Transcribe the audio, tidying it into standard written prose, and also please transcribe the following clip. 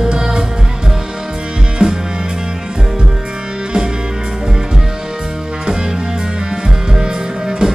Love.